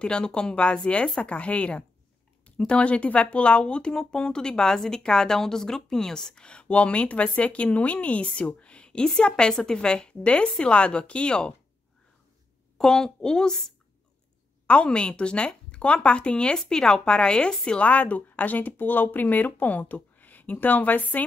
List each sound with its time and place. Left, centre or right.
0.0 s speech: left
6.4 s speech: left
12.7 s a woman's voice: centre
14.7 s speech: left
16.5 s speech: centre
17.8 s speech: left